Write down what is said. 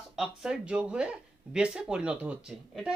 Oxide যোগ হয়ে বেসে পরিণত হচ্ছে। এটা।